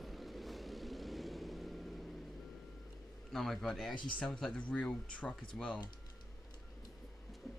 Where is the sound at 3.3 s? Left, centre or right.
Centre.